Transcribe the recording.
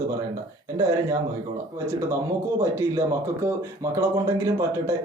പറയണ്ട, എന്റെ കാര്യം ഞാൻ നോക്കിക്കോളാം. വെച്ചിട്ട് നമുക്കോ പറ്റിയില്ല, മക്കളെ കൊണ്ടെങ്കിലും പറ്റട്ടെ.